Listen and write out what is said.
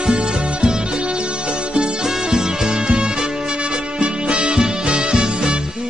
(no speech)